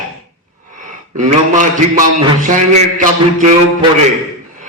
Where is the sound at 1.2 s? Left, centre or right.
Right.